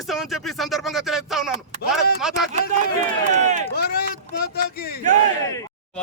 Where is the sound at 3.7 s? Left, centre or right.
Left.